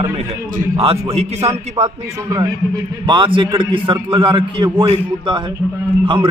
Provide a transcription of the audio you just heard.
में है, आज वही किसान की बात नहीं सुन रहा है। 5 एकड़ की शर्त लगा रखी है, वो एक मुद्दा है। हम।